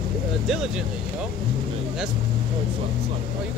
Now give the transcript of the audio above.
Diligently, you know? That's oh, you.